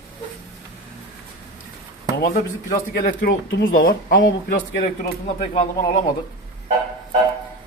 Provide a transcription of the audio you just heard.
Normalde bizim plastik elektrotumuz da var ama bu plastik elektrotundan pek randıman alamadık.